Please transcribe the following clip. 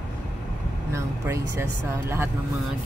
Ng praises sa lahat ng mga